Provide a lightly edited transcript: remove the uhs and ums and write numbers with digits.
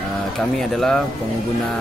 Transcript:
Kami adalah pengguna.